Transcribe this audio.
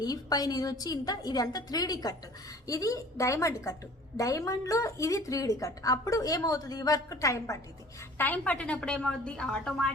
Leaf పైన ఇది వచ్చి ఇంత, ఇది అంతా 3D cut, ఇది డైమండ్ కట్. డైమండ్లో ఇది 3D cut. అప్పుడు ఏమవుతుంది, వర్క్ టైం పట్టింది. టైం పట్టినప్పుడు ఏమవుతుంది, ఆటోమేటిక్.